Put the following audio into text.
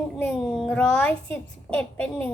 100 10 11 เป็น